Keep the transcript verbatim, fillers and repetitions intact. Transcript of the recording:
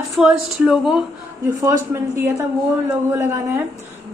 First लोगो जो first मैंने दिया था वो लोगो लगाना है।